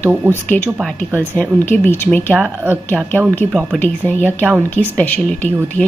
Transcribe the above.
तो उसके जो पार्टिकल्स हैं उनके बीच में क्या क्या उनकी प्रॉपर्टीज़ हैं या क्या उनकी स्पेशलिटी होती है।